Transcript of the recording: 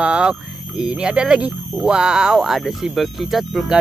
Ini ada lagi. Wow, ada si bekicot.